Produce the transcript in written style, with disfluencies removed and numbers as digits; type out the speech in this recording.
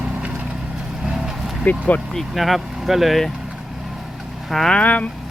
ผิดกฎอีกนะครับ ก็เลย หา